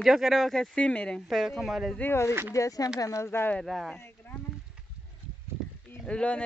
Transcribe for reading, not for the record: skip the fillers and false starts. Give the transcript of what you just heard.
Yo creo que sí, miren, pero como les digo, Dios siempre nos da, ¿verdad? Lo